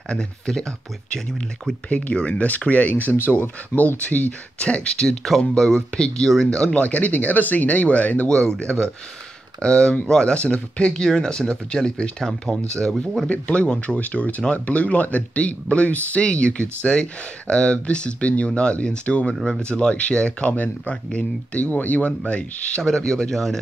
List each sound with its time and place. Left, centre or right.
0.1 s speech: centre
1.9 s speech: left
3.1 s speech: left
4.1 s speech: left; by 6.7 s centre
6.7 s speech: left
8.5 s speech: centre
12.2 s speech: centre
13.3 s speech: left
19.3 s speech: centre
19.6 s speech: left
20.5 s speech: left
20.9 s speech: left